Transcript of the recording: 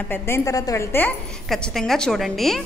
పెద్ద అయిన తర్వాత వెళ్తే ఖచ్చితంగా చూడండి.